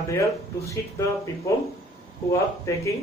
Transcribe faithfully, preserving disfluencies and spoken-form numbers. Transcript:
There to sit the people who are taking.